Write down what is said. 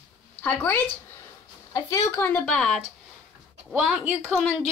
Hagrid? I feel kind of bad. Why don't you come and do